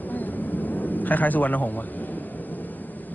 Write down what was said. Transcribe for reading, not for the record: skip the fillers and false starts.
คล้ายๆสุวรรณหงส์วะ